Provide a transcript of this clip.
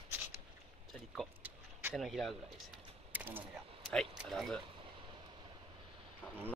じゃあ1個。手のひらぐらいですね。手のひら。はい、あざず。